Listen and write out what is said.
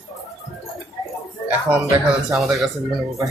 এখন দেখা যাচ্ছে আমাদের কাছে বিভিন্ন প্রকার।